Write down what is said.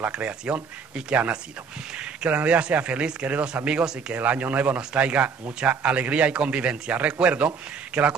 La creación y que ha nacido. Que la Navidad sea feliz, queridos amigos, y que el año nuevo nos traiga mucha alegría y convivencia. Recuerdo que la